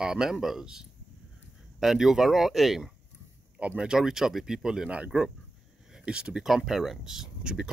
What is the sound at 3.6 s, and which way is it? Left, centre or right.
Speech, centre.